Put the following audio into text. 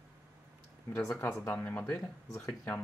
Для заказа данной модели заходите.